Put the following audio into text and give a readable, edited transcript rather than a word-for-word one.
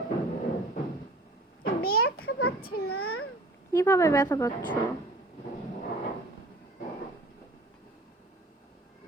ব্যথা পাচ্ছে না। কিভাবে ব্যথা পাচ্ছ?